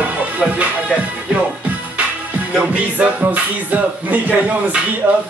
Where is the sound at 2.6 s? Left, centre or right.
Right.